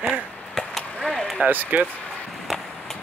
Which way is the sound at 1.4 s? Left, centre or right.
Right.